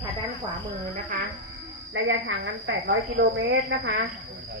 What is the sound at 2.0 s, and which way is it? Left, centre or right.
A woman's voice, right.